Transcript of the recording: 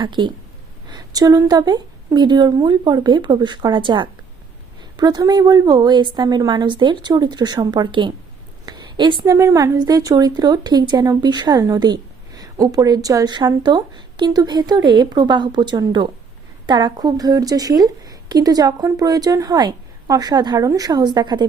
থাকি। চলুন তবে ভিডিওর মূল পর্বে প্রবেশ করা যাক। প্রথমেই বলবো এস নামের মানুষদের চরিত্র সম্পর্কে। এস নামের মানুষদের চরিত্র ঠিক যেন বিশাল নদী। উপরের জল শান্ত, কিন্তু ভেতরে প্রবাহ প্রচণ্ড। তারা খুব ধৈর্যশীল, কিন্তু যখন প্রয়োজন হয় অসাধারণ সাহস দেখাতে।